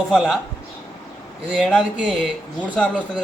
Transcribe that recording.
గోఫల ఇది ఏడాదికి 3 సార్లు వస్తుంది.